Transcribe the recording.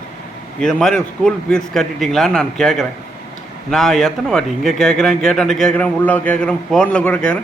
இது மாதிரி school fees கட்டிட்டீங்களான்னு நான் கேட்குறேன். நான் எத்தனை வாட்டி இங்கே கேட்குறேன், கேட்டாண்ட கேட்குறேன், உள்ளே கேட்குறேன், ஃபோனில் கூட கேட்குறேன்.